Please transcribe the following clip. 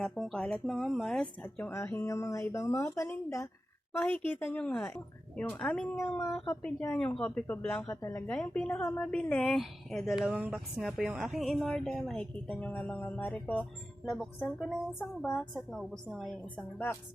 Pong kalat mga Mars at yung aking nga mga ibang mga paninda, makikita nyo nga yung amin nga mga kape dyan, yung Kopiko Blanca talaga, yung pinakamabili. Eh, dalawang box nga po yung aking in-order. Makikita nyo nga mga mare ko, nabuksan ko na yung isang box at naubos na nga yung isang box.